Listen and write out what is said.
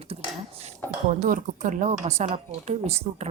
எடுத்துக்கிட்டேன். இப்போ வந்து ஒரு குக்கரில் ஒரு மசாலா போட்டு விசில் விட்டுறலாம்.